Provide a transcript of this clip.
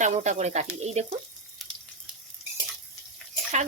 মোটা করে কাটি। এই দেখুন। শাক।